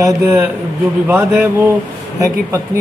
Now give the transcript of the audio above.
शायद जो विवाद है वो है कि पत्नी।